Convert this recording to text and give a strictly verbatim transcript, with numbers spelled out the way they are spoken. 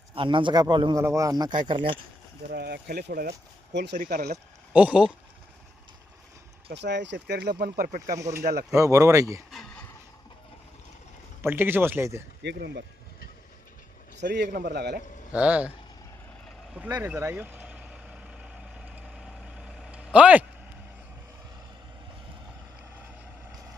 अण्णांचा काय प्रॉब्लेम झाला बघा, अण्णा काय करल्यात? जरा खाली सोडायला, खोल सरी करायला. ओ हो. कसं आहे, शेतकऱ्याला पण परफेक्ट काम करून द्यायला लागतं. हो, बरोबर आहे की. पलटी कशी बसल्या इथे? एक नंबर सरी, एक नंबर लागायला. हा. कुठला आहे रे जरा यो? ओय.